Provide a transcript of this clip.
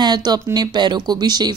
है तो अपने पैरों को भी शेव।